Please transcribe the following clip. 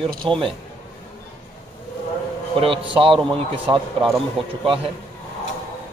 तीर्थों में पूरे उत्साह और उमंग के साथ प्रारंभ हो चुका है।